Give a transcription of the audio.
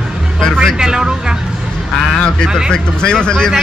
Perfecto. Frente a la oruga. Ah, ok, ¿Vale? Perfecto. Pues ahí va a salir.